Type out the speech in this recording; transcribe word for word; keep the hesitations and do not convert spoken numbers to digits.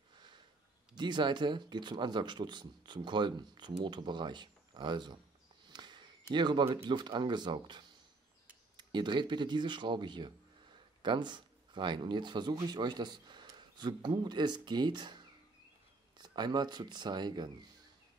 Die Seite geht zum Ansaugstutzen, zum Kolben, zum Motorbereich. Also, hierüber wird die Luft angesaugt. Ihr dreht bitte diese Schraube hier ganz rein. Und jetzt versuche ich euch das so gut es geht einmal zu zeigen.